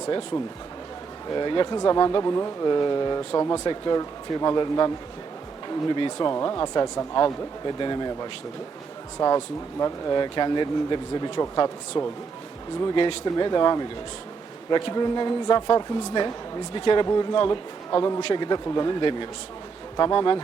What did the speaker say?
Sunduk. Yakın zamanda bunu savunma sektör firmalarından ünlü bir isim olan Aselsan aldı ve denemeye başladı. Sağ olsunlar, kendilerinin de bize birçok katkısı oldu. Biz bunu geliştirmeye devam ediyoruz. Rakip ürünlerimizden farkımız ne? Biz bir kere bu ürünü alıp alın bu şekilde kullanın demiyoruz. Tamamen.